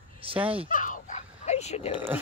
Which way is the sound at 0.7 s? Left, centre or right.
Left.